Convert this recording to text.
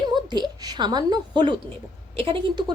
এর মধ্যে সামান্য হলুদ নেব। এখানে কিন্তু কোনো